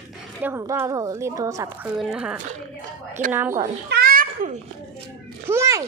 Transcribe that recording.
เดี๋ยวผมต้องเอารีบโทรศัพท์คืนนะฮะ กินน้ำก่อน ห่วย